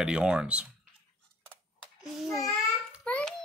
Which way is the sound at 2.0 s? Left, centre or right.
Centre.